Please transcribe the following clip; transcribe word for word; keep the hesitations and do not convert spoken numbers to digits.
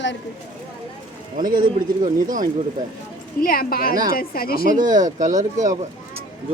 நல்லா இருக்கு. உனக்கு எது பிடிச்சிருக்கோ நீ தான் வாங்கி கொடுப்ப. இல்ல, ஏன்னா சஜஷன். நமது கலருக்கு.